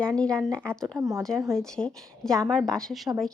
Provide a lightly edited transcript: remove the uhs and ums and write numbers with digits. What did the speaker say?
বিরিয়ানি রান্না এতটা মজার হয়েছে যে আমার বাসার সবাই।